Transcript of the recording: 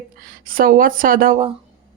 संवाद साधावा.